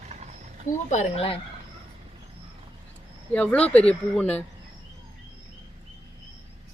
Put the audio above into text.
பூவை பாருங்களேன், எவ்வளோ பெரிய பூவுன்னு.